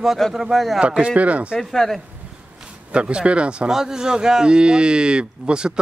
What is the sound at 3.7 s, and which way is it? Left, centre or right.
A man's voice, centre.